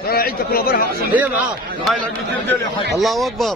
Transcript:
هي معاك. الله أكبر.